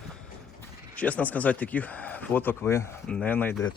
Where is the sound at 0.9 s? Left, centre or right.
Centre.